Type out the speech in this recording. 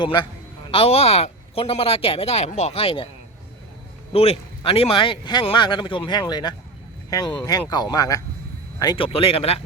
ชมนะ เอาว่าคนธรรมดาแกะไม่ได้ผมบอกให้เนี่ย ดูดิ อันนี้ไม้แห้งมากนะท่านผู้ชมแห้งเลยนะ แห้งแห้งเก่ามากนะ อันนี้จบตัวเลขกันไปแล้ว